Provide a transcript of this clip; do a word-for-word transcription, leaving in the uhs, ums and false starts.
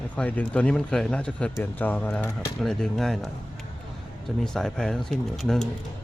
ค่อยๆดึงตัวนี้มันเคยน่าจะเคยเปลี่ยนจอมาแล้วครับมันเลยดึงง่ายหน่อย จะมีสายแพรทั้งสิ้นอยู่หนึ่ง